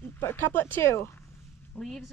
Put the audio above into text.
Couplet 2. Leaves.